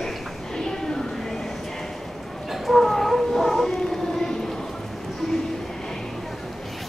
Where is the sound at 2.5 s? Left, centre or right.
Centre.